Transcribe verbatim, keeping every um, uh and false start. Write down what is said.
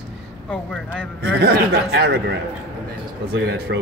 Oh, word. I have a very long The list. paragraph. Let's look at that trophy.